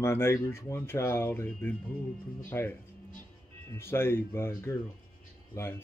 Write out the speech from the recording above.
My neighbor's one child had been pulled from the path and saved by a girl last.